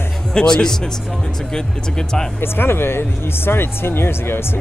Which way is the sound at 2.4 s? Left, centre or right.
Left.